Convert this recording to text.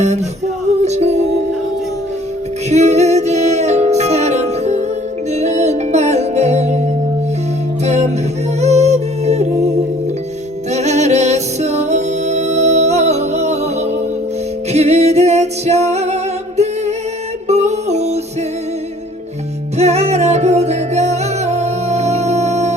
오직 그대 사랑하는 마음에 밤하늘을 따라서 그대 잠든 모습 바라보다가.